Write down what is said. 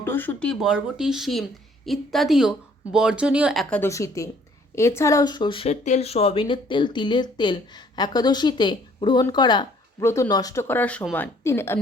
মটরশুঁটি, বরবটি, শিম ইত্যাদিও বর্জনীয় একাদশীতে। এছাড়াও সর্ষের তেল, সয়াবিনের তেল, তিলের তেল একাদশীতে গ্রহণ করা ব্রত নষ্ট করার সমান।